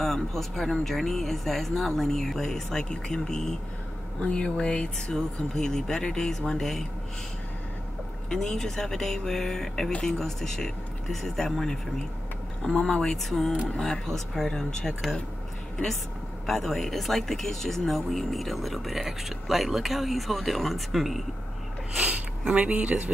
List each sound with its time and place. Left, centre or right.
0.0 s speech: centre
8.3 s speech: centre
16.4 s speech: centre
22.5 s speech: right